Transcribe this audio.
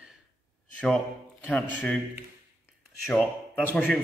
Shot, can't shoot, shot. That's my shooting.